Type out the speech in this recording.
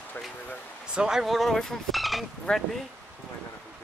So I rode all the way from Red Bay.